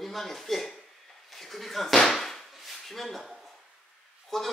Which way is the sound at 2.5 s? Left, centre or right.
Centre.